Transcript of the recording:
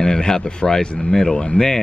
And it had the fries in the middle. And then